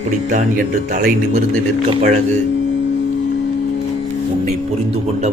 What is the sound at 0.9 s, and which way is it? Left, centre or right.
Speech, right.